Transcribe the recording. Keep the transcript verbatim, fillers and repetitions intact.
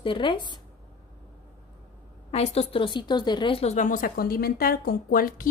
De res. A estos trocitos de res los vamos a condimentar con cualquier